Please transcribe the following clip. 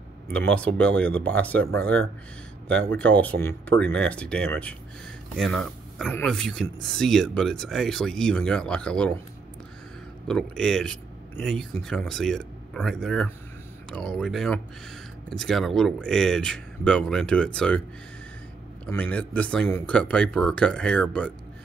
The muscle belly of the bicep right there, that would cause some pretty nasty damage. And I don't know if you can see it, but it's actually even got like a little edge. Yeah, you can kind of see it right there all the way down. It's got a little edge beveled into it. So, I mean, this thing won't cut paper or cut hair, but